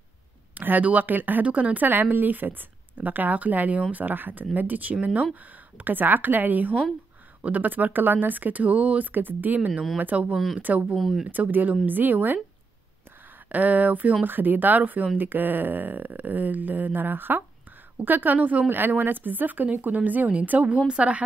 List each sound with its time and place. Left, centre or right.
0.6 s speech: right
1.4 s speech: right
1.9 s speech: right
10.3 s speech: centre
10.6 s speech: right
11.0 s speech: centre
11.2 s speech: right
13.5 s speech: right
14.2 s speech: right